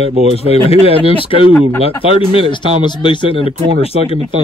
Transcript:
That boy's feeling. He'd have him schooled. Like 30 minutes, Thomas would be sitting in the corner sucking the thumb.